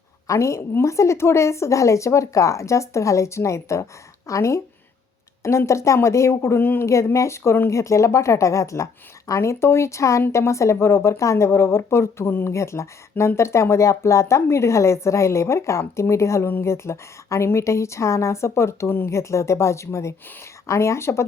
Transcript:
आणि मसाले थोडेच घालायचे बरं का, जास्त घालायचे नाहीत. आणि नंतर त्यामध्ये हे उकडून मॅश करून घेतलेला बटाटा घातला आणि तोही छान त्या मसाल्याबरोबर कांद्याबरोबर परतून घेतला. नंतर त्यामध्ये आपलं आता मीठ घालायचं राहिलं आहे बरं का, ते मीठ घालून घेतलं आणि मीठही छान असं परतून घेतलं त्या भाजीमध्ये. आणि अशा.